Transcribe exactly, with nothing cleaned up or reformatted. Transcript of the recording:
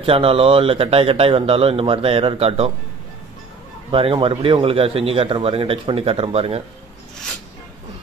ஆனாலோ இல்லை கட்டாய் கட்டாய் வந்தாலோ இந்த மாதிரி தான் எரர் காட்டும். பாருங்கள், மறுபடியும் உங்களுக்கு அதை செஞ்சு காட்டுறேன் பாருங்கள், டச் பண்ணி காட்டுறேன் பாருங்கள்.